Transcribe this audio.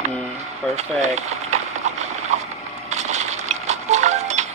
Perfect.